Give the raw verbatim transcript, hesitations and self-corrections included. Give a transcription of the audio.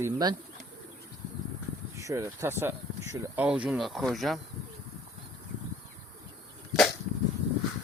Ben. Şöyle tasa şöyle avucumla koyacağım.